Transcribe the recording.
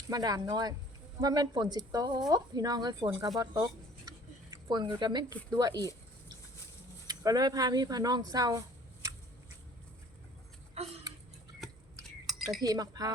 มาดามน้อย ว่าแม่นฝนสิตก พี่น้องเอ้ยฝนก็บ่ตก ฝนก็จะแม่นคิดตัวอีก ก็เลยพาพี่พาน้องเศร้า กะทิมะพร้าว